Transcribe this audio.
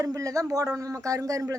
கரும்பில் தான் போடணுமா, கருங்கரும்பில்.